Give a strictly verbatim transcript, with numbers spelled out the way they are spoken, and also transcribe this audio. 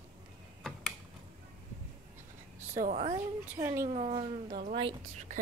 So I'm turning on the lights because